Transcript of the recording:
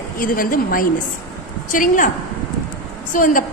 இது வந்து மைனஸ். சரிங்களா? ஸோ இந்த